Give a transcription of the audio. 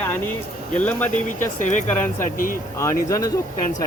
आणि यल्लम्मा देवीच्या सेवेकरांसाठी आणि जनजोगत्यांसाठी.